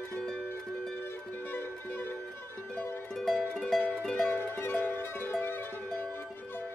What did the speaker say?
(no speech)